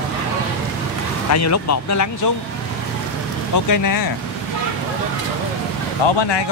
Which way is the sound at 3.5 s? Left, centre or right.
Left.